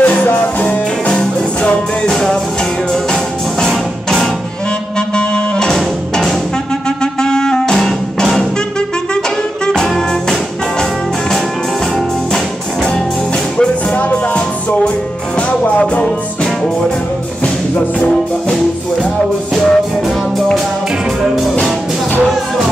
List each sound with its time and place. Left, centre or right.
0.0 s music: left
2.0 s music: centre
9.7 s music: centre
13.9 s music: left
19.5 s music: centre